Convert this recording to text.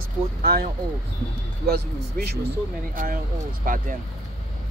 Put iron ores because we rich with so many iron ores back then.